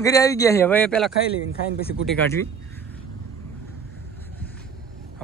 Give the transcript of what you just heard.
ઘરે આવી ગયા છે. હવે પેલા ખાઈ લેવી, ખાઈને પછી કુટી કાઢવી.